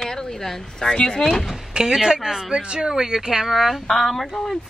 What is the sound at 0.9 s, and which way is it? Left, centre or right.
Speech, left.